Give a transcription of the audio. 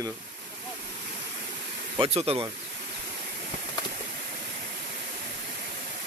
Pode soltar no ar.